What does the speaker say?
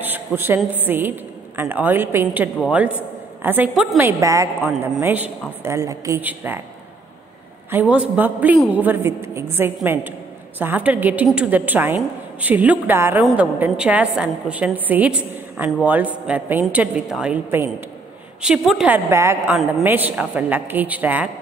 Cushioned seat and oil painted walls as I put my bag on the mesh of the luggage rack. I was bubbling over with excitement. So after getting to the train, she looked around. The wooden chairs and cushioned seats and walls were painted with oil paint. She put her bag on the mesh of a luggage rack.